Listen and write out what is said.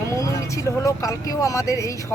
মৌন মিছিল হলো, কালকেও আমাদের এই।